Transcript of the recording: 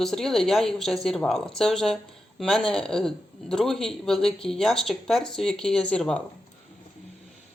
Дозріли, я їх вже зірвала. Це вже в мене другий великий ящик перців, який я зірвала.